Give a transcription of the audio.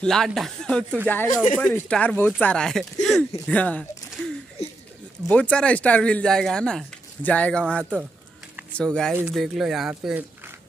लाट डालो तू जाएगा ऊपर, स्टार बहुत सारा है। हाँ, बहुत सारा स्टार मिल जाएगा, है ना, जाएगा वहाँ तो। सो गाइस देख लो यहाँ पे।